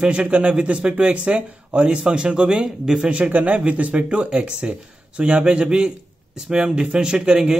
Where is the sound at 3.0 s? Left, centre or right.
Right.